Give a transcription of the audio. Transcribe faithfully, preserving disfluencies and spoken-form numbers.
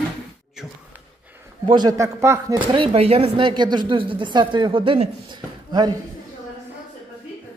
Боже, так пахне риба, я не знаю, як я дождусь до десятої години. Гарі.